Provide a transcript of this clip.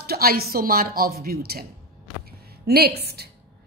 Isomer of butane. Next.